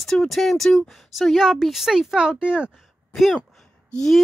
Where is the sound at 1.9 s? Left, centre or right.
Centre.